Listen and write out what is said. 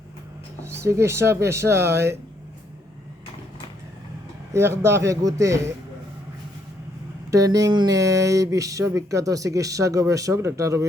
চিকিৎসা পেশায় এক ধাপ এগুতে ট্রেনিং নেয় বিশ্ববিখ্যাত চিকিৎসা গবেষক ডাক্তার রবি।